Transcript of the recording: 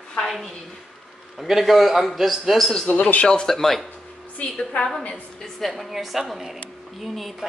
High need. I'm gonna go, this is the little shelf that might. See, the problem is that when you're sublimating, you need